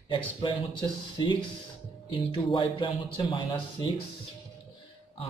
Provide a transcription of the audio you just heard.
X prime হচ্ছে 6 into Y prime হচ্ছে -6।